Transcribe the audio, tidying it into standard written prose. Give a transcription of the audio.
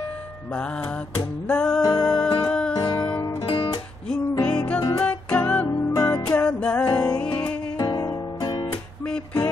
มากกว่านั้น ยิ่งมีกันและกันมากแค่ไหน มีเพียง